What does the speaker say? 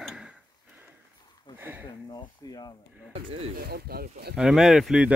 Her er mer fly.